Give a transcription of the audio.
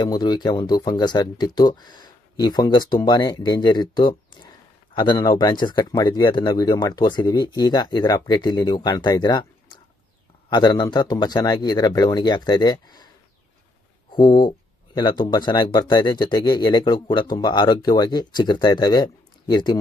ಮುದುರುವಿಕೆ ಒಂದು ಫಂಗಸ್ ಅಂಟಿತ್ತು. ಈ ಫಂಗಸ್ ತುಂಬಾ ಡೇಂಜರ್ ಇತ್ತು. ಅದನ್ನು ನಾವು ಬ್ರಾಂಚಸ್ ಕಟ್ ಮಾಡಿದ್ವಿ, ಅದನ್ನು ವಿಡಿಯೋ ಮಾಡಿ ತೋರಿಸಿದ್ದೀವಿ. ಈಗ ಇದರ ಅಪ್ಡೇಟ್ ಇಲ್ಲಿ ನೀವು ಕಾಣ್ತಾ ಇದ್ದೀರಾ. ಅದರ ನಂತರ ತುಂಬ ಚೆನ್ನಾಗಿ ಇದರ ಬೆಳವಣಿಗೆ ಆಗ್ತಾ ಇದೆ. ಹೂವು ಎಲ್ಲ ತುಂಬ ಚೆನ್ನಾಗಿ ಬರ್ತಾ ಇದೆ. ಜೊತೆಗೆ ಎಲೆಗಳು ಕೂಡ ತುಂಬ ಆರೋಗ್ಯವಾಗಿ ಚಿಗುರ್ತಾ ಇದ್ದಾವೆ. ಈ ರೀತಿ.